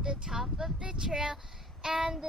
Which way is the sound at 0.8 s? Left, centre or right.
Centre.